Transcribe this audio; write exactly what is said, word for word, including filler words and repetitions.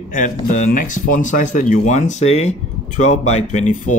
At the next font size that you want, say twelve by twenty-four.